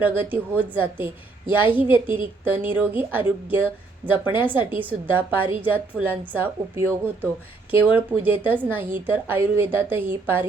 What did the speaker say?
प्रगती होत जाते. याही व्यतिरिक्त निरोगी आरोग्य जपण्यासाठी सुद्धा पारिजात फुलांचा उपयोग होतो. केवळ पूजेतच नाही तर आयुर्वेदातही.